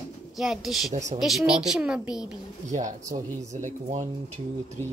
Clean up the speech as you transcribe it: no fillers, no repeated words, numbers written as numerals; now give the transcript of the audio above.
Yeah, this makes him a baby. Yeah, so he's like 1, 2, 3,